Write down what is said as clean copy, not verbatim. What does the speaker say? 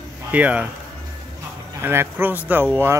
Here and across the world.